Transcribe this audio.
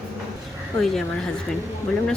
ওই যে আমার হাজব্যান্ড, বললাম না।